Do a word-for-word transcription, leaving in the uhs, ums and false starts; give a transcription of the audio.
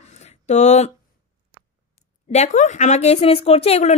তো দেখো আমাকে S M S করছে, এগুলো।